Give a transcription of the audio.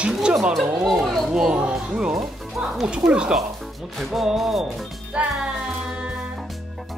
진짜 많어. 우와, 뭐야? 오, 초콜릿이다. 오, 대박. 짠.